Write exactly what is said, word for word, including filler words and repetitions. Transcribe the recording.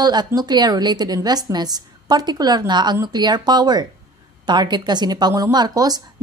At nuclear-related investments, partikular na ang nuclear power. Target kasi ni Pangulong Marcos.